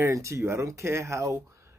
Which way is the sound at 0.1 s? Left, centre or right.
Right.